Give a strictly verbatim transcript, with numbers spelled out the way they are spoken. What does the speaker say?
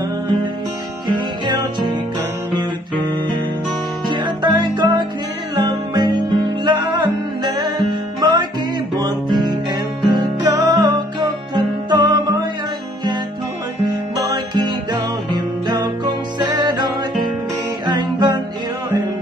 Khi yêu chỉ cần như thế, chia tay có khi là mình lãng lệ. Mỗi khi buồn thì em cứ khóc, khóc thật to mỗi anh nghe thôi. Mỗi khi đau niềm đau cũng sẽ đôi, vì anh vẫn yêu em.